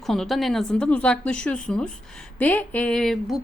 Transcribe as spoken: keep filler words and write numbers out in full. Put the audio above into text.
Konudan en azından uzaklaşıyorsunuz ve e, bu.